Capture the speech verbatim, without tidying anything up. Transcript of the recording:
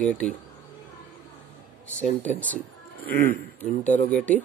Sentence, interrogative.